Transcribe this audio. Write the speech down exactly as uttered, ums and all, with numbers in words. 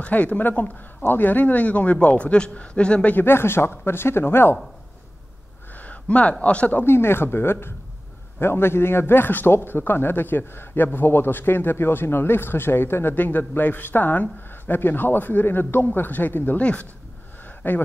Vergeten, maar dan komt al die herinneringen komen weer boven. Dus er is een beetje weggezakt, maar dat zit er nog wel. Maar als dat ook niet meer gebeurt, hè, omdat je dingen hebt weggestopt, dat kan hè, dat je, je hebt bijvoorbeeld als kind heb je wel eens in een lift gezeten en dat ding dat bleef staan, dan heb je een half uur in het donker gezeten in de lift. En je was